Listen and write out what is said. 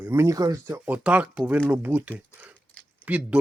Мені кажеться, отак повинно бути. Під.